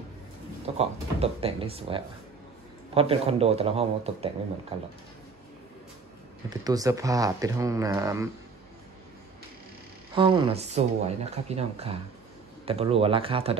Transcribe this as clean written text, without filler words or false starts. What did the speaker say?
ก็ตกแต่งได้สวยอะ เพราะเป็นคอนโดแต่ละห้องมันตกแต่งไม่เหมือนกันหรอก มันเป็นตู้เสื้อผ้า เป็นห้องน้ำ ห้องน่ะสวยนะคะพี่น้องค่ะ แต่บ่รู้ว่าราคาเท่าใด